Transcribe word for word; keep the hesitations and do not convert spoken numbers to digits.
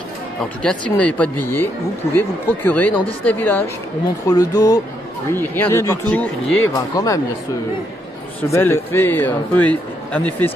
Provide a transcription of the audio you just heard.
En tout cas, si vous n'avez pas de billet, vous pouvez vous le procurer dans Disney Village. On montre le dos. Oui, rien, rien de particulier. Enfin, quand même, il y a ce, ce bel effet, euh... un peu un effet.